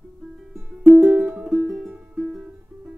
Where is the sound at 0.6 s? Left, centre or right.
Right.